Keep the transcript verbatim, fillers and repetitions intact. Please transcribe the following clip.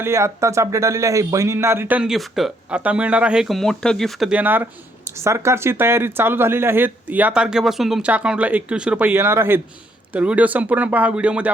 आत्ताच अपडेट आलेले आहे, बहिणींना रिटर्न गिफ्ट आता मिळणार आहे. एक मोठं गिफ्ट देणार. सरकारची तयारी चालू झालेली आहे. या तारखेपासून तुमच्या अकाउंटला एकवीसशे रुपये येणार आहेत. तर व्हिडिओ संपूर्ण पहा. व्हिडिओमध्ये.